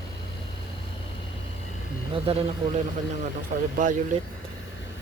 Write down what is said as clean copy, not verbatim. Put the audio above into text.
Ganda rin ang kulay ng kanyang ano, violet.